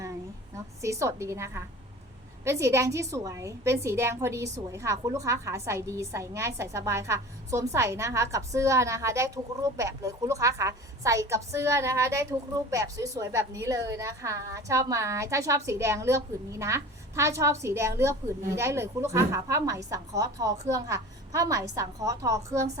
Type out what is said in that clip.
เนาะสีสดดีนะคะ เป็นสีแดงที่สวย เป็นสีแดงพอดีสวยค่ะ คุณลูกค้าขาใส่ดีใส่ง่ายใส่สบายค่ะ สวมใส่นะคะกับเสื้อนะคะ ได้ทุกรูปแบบเลยคุณลูกค้าขาใส่กับเสื้อนะคะ ได้ทุกรูปแบบสวยๆแบบนี้เลยนะคะ ชอบไหมถ้าชอบสีแดงเลือกผืนนี้นะ ถ้าชอบสีแดงเลือกผืนนี้ได้เลยคุณลูกค้าขาผ้าไหมสังเคราะห์ทอเครื่องค่ะ ผ้าไหมสังเคราะห์ทอเครื่อง